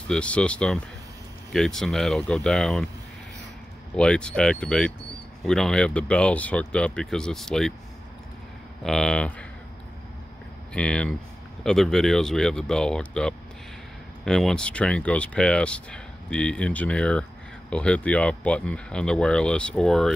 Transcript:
This system, gates and that'll go down, lights activate. We don't have the bells hooked up because it's late. And other videos we have the bell hooked up. And once the train goes past, the engineer will hit the off button on the wireless, or